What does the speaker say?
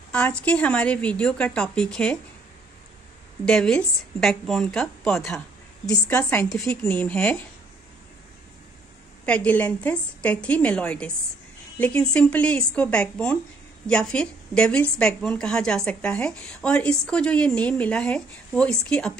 आज के हमारे वीडियो का टॉपिक है डेविल्स बैकबोन का पौधा, जिसका साइंटिफिक नेम है पेडिलेंथस टेथिमेलॉइडिस, लेकिन सिंपली इसको बैकबोन या फिर डेविल्स बैकबोन कहा जा सकता है। और इसको जो ये नेम मिला है वो इसकी।